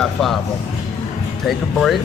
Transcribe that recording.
Got 5 of them. Take a break.